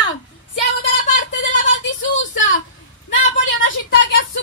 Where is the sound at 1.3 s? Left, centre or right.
Left.